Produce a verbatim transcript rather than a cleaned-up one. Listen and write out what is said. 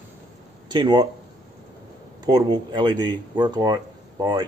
ten watt portable L E D work light by